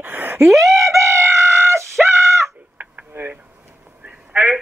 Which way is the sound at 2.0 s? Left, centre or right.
Right.